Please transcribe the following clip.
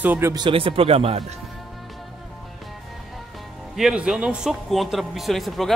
Sobre obsolescência programada. Guerreiros, eu não sou contra a obsolescência programada.